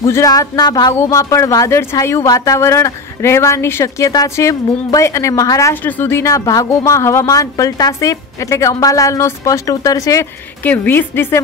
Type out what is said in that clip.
ગુજરાતના ભાગોમાં પણ વાદળછાયું વાતાવરણ રહેવાની શક્યતા છે. મુંબઈ અને મહારાષ્ટ્ર સુધીના ભાગોમાં હવામાન પલટાશે. એટલે કે અંબાલાલનો સ્પષ્ટ ઉત્તર છે કે 20 ડિસેમ્બર.